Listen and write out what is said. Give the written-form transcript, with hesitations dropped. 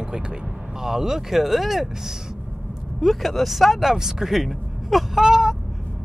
Quickly. Oh, look at this. Look at the sat-nav screen.